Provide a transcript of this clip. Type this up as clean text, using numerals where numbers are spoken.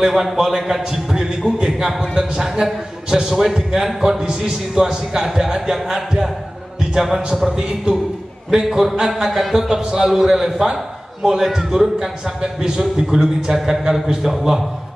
Lewat malaikat Jibril niku nggih ngapunten sangat sesuai dengan kondisi situasi keadaan yang ada di zaman seperti itu. Ning Quran akan tetap selalu relevan mulai diturunkan sampai besok digulungi jagat karo Gusti Allah.